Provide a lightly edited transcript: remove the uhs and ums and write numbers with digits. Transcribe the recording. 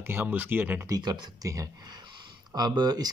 हम उसकी आइडेंटिटी कर सकते हैं। अब इस।